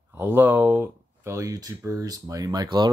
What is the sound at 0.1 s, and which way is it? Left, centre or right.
Speech, centre.